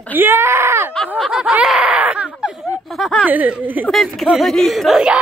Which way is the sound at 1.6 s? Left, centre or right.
Centre.